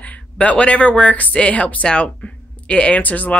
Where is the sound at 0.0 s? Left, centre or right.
Centre.